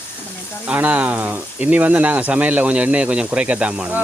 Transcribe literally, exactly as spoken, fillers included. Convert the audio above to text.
ஆனால் இன்னி வந்து நாங்கள் சமையலில் கொஞ்சம் எண்ணெயை கொஞ்சம் குறைக்கத்தான் வேணும்.